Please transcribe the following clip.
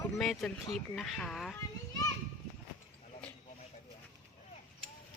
คุณแม่จันทิพย์นะคะ